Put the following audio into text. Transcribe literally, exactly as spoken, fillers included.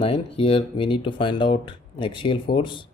Nine. Here we need to find out axial force.